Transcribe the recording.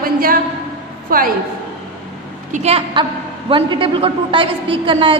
1 जा 5, ठीक है। अब 1 के टेबल को 2 टाइम स्पीक करना है।